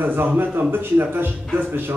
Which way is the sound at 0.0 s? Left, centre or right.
Right.